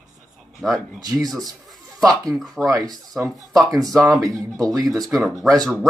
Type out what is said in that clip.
Not Jesus fucking Christ, some fucking zombie you believe that's going to resurrect.